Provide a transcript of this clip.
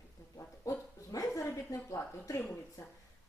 Плати. От з моєї заробітної плати отримується.